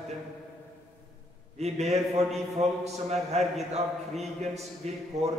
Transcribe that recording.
Vi ber for de folk som er herjet av krigens vilkår.